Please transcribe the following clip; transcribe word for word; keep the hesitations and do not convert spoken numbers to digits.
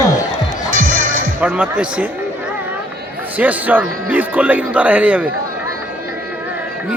Shot মারতে এসছে, শেষ শট মিস করলে কিন্তু তারা হেরে যাবে।